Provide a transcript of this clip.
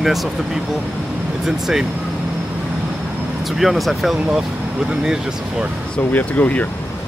Of the people, it's insane. To be honest, I fell in love with Indonesia so far, so we have to go here.